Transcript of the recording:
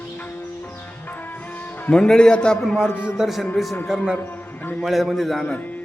मंडळी, आता आपण मारुतीचं दर्शन बिर्शन करणार आणि मळ्यामध्ये जाणार.